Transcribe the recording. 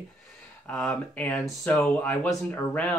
And so I wasn't around.